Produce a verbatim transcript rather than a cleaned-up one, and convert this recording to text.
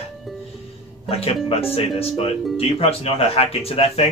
I kept about to say this, but do you perhaps know how to hack into that thing?